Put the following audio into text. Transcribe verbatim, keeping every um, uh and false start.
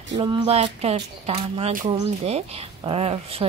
লম্বা একটা টানা ঘুম দেয়।